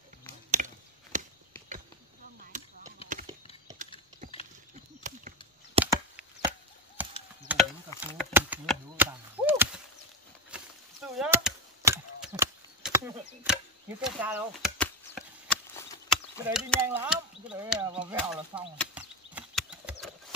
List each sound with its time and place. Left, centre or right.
0.6 s chop: right
1.1 s a sound: right
2.4 s chop: right
3.1 s clip-clop: right
5.8 s chop: centre
7.0 s chop: centre
7.5 s a sound: centre
8.2 s chop: centre
10.5 s a sound: centre
14.0 s chop: centre
16.4 s speech: centre